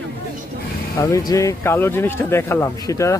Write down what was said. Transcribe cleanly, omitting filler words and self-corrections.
আমি যে কালো জিনিসটা দেখালাম সেটা